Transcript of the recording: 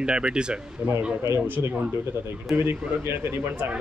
Diabetes आहे, त्यामुळे काही औषधं घेऊन ठेवलेत आता इकडे. आयुर्वेदिक प्रोडक्ट घेणं कधी पण चांगलं.